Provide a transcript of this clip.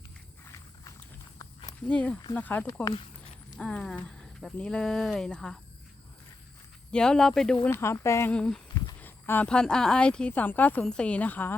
นี่นะคะทุกคน แบบนี้เลยนะคะ เดี๋ยวเราไปดูนะคะ แปลง พัน RIT 3904นะคะ